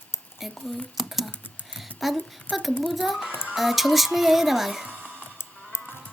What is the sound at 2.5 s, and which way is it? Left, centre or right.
Speech, left.